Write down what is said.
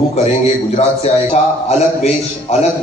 करेंगे. गुजरात से आए, अलग वेश, अलग.